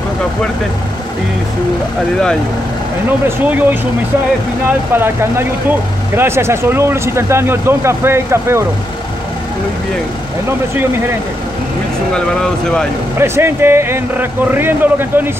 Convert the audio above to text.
Rocafuerte y su aledaño. El nombre suyo y su mensaje final para el canal YouTube, gracias a Solubles Instantáneos, Don Café y Café Oro. Muy bien. El nombre suyo, mi gerente. Wilson Alvarado Ceballos. Presente en Recorriendo los Cantones.